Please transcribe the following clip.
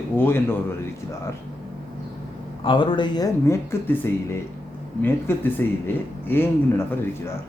ஓ என்ற ஒருவர் இருக்கிறார். அவருடைய மேற்கு திசையிலே ஏ என்கின்ற நபர் இருக்கிறார்.